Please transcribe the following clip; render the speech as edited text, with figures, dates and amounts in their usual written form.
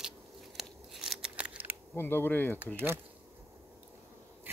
Bunu da buraya yatıracağım.